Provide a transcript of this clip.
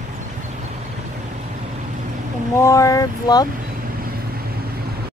For more vlog.